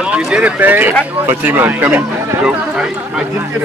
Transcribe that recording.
You did it, babe. Okay, Fatima, I'm coming. Go. I did get.